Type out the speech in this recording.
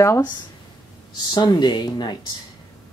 Dallas? Sunday night.